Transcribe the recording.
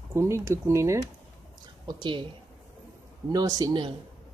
Kuning ke kuning eh? Okey. No signal.